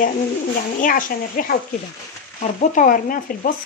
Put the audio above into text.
يعني إيه عشان الريحة وكده. هربطها وارميها في الباسكت.